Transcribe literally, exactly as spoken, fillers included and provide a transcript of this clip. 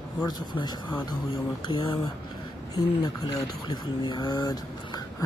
وارزقنا شفاعته يوم القيامة، إنك لا تخلف الميعاد.